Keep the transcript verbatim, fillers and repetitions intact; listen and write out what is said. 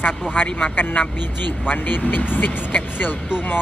Satu hari makan enam biji. One day take six capsule, two more.